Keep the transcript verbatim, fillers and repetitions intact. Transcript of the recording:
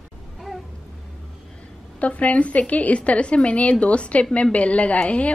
तो फ्रेंड्स देखिए इस तरह से मैंने दो स्टेप में बेल लगाए हैं।